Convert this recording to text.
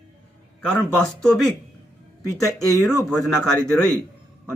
কারণ বাস্তবিক পিতা এইরূপ ভজনাকারীদেরই।